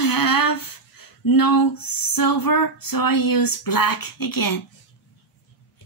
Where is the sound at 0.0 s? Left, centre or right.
Left.